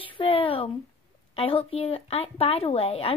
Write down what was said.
Film. I hope you, by the way, I'm